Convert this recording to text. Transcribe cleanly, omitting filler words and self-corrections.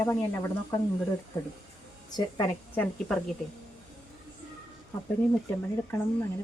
പണിയല്ല, അവിടെ നിന്നൊക്കെ ഇങ്ങോട്ട് എടുത്തിടും ചെനക്കി പറക്കിയിട്ടേ. അപ്പം ഇനി മുറ്റം പണി എടുക്കണം. അങ്ങനെ.